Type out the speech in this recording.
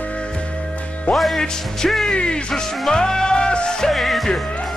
Why, it's Jesus, my Savior.